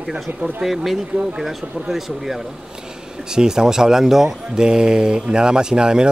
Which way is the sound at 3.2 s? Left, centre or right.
Centre.